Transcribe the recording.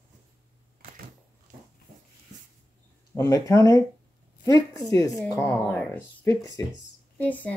A mechanic fixes cars. Fixes.